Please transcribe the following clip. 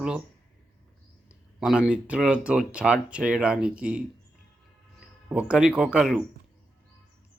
మన మిత్రులతో చాట్ చేయడానికి, ఒకరికొకరు.